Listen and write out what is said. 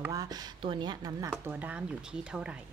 ว่าตัวนี้น้ำหนักตัวด้ามอยู่ที่เท่าไหร่